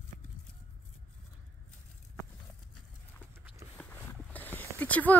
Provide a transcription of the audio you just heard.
Ты чего?